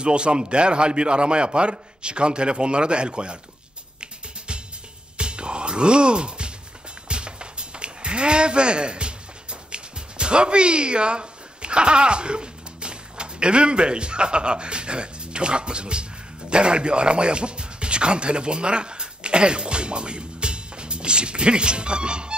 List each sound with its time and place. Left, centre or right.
0.0 s a man's voice: right
5.1 s music: right